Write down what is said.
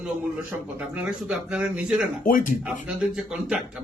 অমূল্য সম্পদ। আপনারা শুধু আপনারা নিজেরা না, আপনাদের যে কন্ট্যাক্ট।